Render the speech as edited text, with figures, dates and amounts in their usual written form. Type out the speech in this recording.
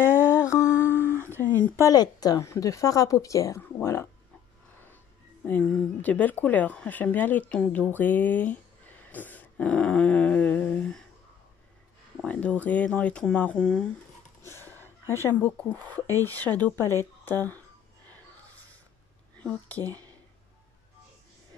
Une palette de fard à paupières, voilà. De belles couleurs. J'aime bien les tons dorés. Ouais, dorés dans les tons marrons. Ah, j'aime beaucoup. Eyeshadow palette. Ok.